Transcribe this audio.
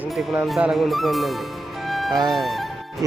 Tiffin అంతా అలాగే ఉండిపోయిందండి.